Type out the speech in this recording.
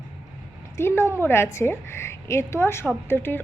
3 নম্বর আছে এতোয়া শব্দটির